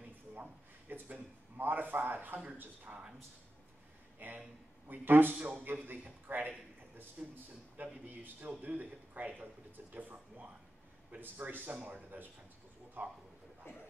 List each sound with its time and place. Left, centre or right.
0.8 s a man's voice: right
4.2 s a man's voice: right
7.2 s a man's voice: centre
7.7 s a man's voice: right
13.7 s speech: left